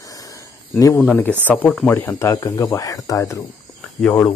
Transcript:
ನೀವು ನನಗೆ ಸಪೋರ್ಟ್ ಮಾಡಿ ಅಂತ ಗಂಗವ್ವ ಹೇಳ್ತಾ ಇದ್ರು. 7.